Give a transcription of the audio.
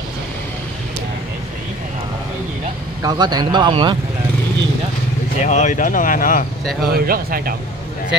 Nghệ sĩ hay là một cái gì đó. Coi có tiền tới bắp ông nữa. Hay là diễn viên gì đó. Xe hơi đến không anh hả? Xe hơi rất là sang trọng. Xe.